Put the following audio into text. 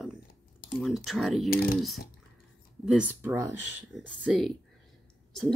I'm going to try to use this brush. Let's see.